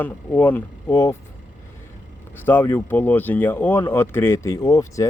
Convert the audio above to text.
On, off. Ставлю в положення on, відкритий, off, це.